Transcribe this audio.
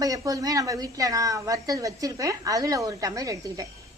எப்போதுமே நம்ம வீட்டில் நான் வறுத்தது வச்சுருப்பேன், அதில் ஒரு டம்ளர் எடுத்துக்கிட்டேன்.